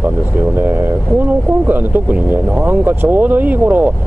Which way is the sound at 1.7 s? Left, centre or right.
Right.